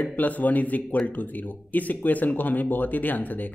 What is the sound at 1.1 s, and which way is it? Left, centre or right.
A man's voice, left.